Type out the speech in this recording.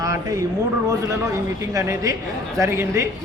అంటే ఈ 3 రోజులలో ఈ మీటింగ్ అనేది జరిగింది.